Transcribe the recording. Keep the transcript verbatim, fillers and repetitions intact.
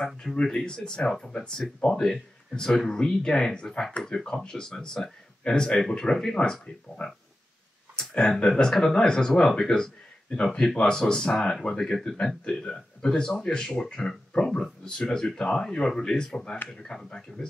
To release itself from that sick body, and so it regains the faculty of consciousness uh, and is able to recognize people. And uh, that's kind of nice as well, because you know people are so sad when they get demented, uh, but it's only a short-term problem. As soon as you die, you are released from that and you're kind of back in business.